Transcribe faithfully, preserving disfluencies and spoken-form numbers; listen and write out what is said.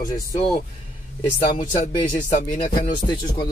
Esto está muchas veces también acá en los techos cuando